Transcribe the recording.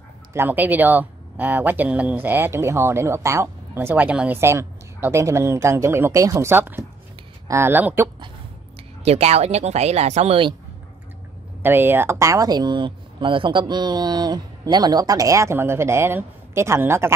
Là một cái video quá trình mình sẽ chuẩn bị hồ để nuôi ốc táo, mình sẽ quay cho mọi người xem. Đầu tiên thì mình cần chuẩn bị một cái thùng xốp lớn một chút, chiều cao ít nhất cũng phải là 60. Tại vì ốc táo thì mọi người không có, nếu mà nuôi ốc táo đẻ thì mọi người phải để cái thành nó cao.